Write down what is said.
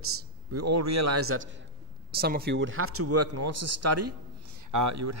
We all realize that some of you would have to work and also study. You would